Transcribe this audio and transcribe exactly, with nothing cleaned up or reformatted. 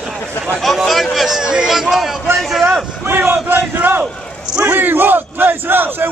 I'm famous. We want Glazer out! We want Glazer out! We want Glazer out!